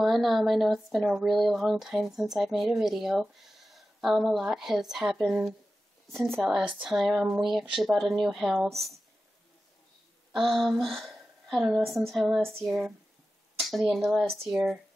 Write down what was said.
I know it's been a really long time since I've made a video. A lot has happened since that last time. We actually bought a new house. I don't know, sometime last year, at the end of last year.